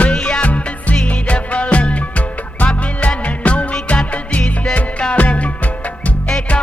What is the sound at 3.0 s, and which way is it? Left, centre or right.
Music, left.